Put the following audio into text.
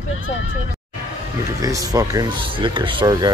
Look at this fucking liquor store, guys.